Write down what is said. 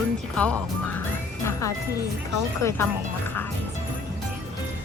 รุ่นที่เขาออกมานะคะ ที่เขาเคยทำออกมาขาย